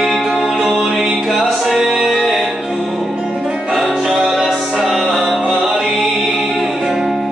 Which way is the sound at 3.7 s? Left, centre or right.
Centre.